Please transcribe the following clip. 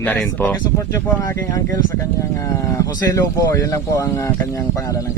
Na rin po. Pakisupport niyo po ang aking uncle sa kanyang Jose Lobo. Yun lang po ang kanyang pangalan ng